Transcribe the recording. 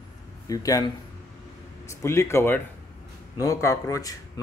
You can, it's fully covered, no cockroach,